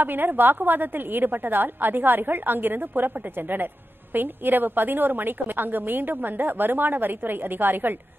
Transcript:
வாக்குவாதத்தில் ஈடுபட்டதால் அதிகாரிகள் அங்கிருந்து புறப்பட்டுச் சென்றனர். பின் இரவு 11 மணிக்கு அங்கு மீண்டும் வந்த வருமான வரித்துறை அதிகாரிகள்.